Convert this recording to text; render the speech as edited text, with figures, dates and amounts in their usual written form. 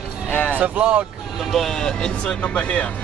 It's a vlog. Number, insert number here.